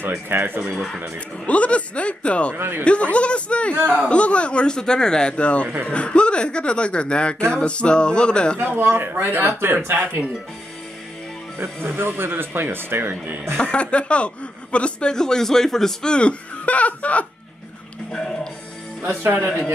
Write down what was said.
Like casually looking at each other. Look at the snake though. Look at the snake. No. It look like where's the dinner at though? Look at that. Got that like the napkin and stuff. Look at that. It fell off right after attacking you. They look like they're just playing a staring game. I know, but the snake is like he's waiting for this food. Let's try that again.